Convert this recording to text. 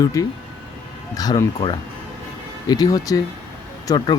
ভিডিওটি ধারণ করা। এটি হচ্ছে চট্টগ্রাম।